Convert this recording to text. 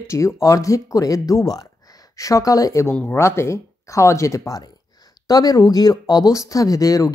অর্ধেক করে দুবার সকালে এবং রাতে খাওয়া যেতে পারে। তবে রোগীর অবস্থা ভেদে।